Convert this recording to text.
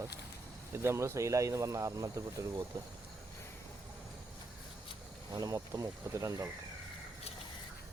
ഇത് നമ്മൾ സെയിലായി എന്ന് പറഞ്ഞ ആറെണ്ണത്തിൽപ്പെട്ടൊരു പോത്ത്. അങ്ങനെ മൊത്തം 32 ആൾക്ക്.